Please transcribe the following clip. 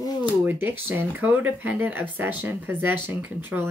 Ooh, addiction, codependent, obsession, possession, control,